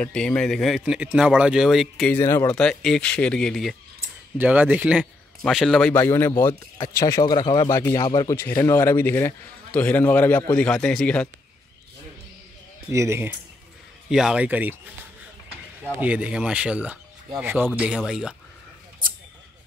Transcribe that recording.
Team है, देखें इतना बड़ा जो है वो एक केज देना पड़ता है एक शेर के लिए। जगह देख लें माशाल्लाह भाई, भाइयों ने बहुत अच्छा शौक़ रखा हुआ है। बाकी यहाँ पर कुछ हिरन वगैरह भी दिख रहे हैं, तो हिरन वगैरह भी आपको दिखाते हैं इसी के साथ। ये देखें, ये आ गई करीब, ये देखें माशाल्लाह शौक़ देखें भाई का।